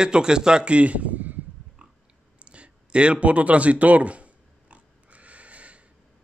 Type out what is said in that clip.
Esto que está aquí es el pototransistor.